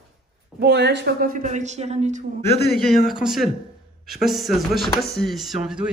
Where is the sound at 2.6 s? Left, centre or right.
Left.